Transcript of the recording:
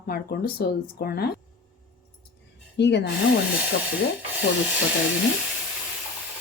ಮಾಡಿಕೊಂಡು ಸೋದಿಸ್ಕೊಳ್ಳೋಣ. ಈಗ ನಾನು ಒಂದು ಕಪ್ಗೆ ಸೋದಿಸ್ಕೊತಾ ಇದ್ದೀನಿ.